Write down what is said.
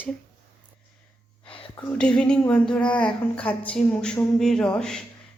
Good evening বন্ধুরা, এখন খাচ্ছি মুসম্বির রস।